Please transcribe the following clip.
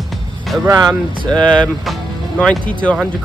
Around 90 to 100.